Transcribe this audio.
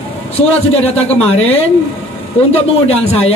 Surat sudah datang kemarin untuk mengundang saya.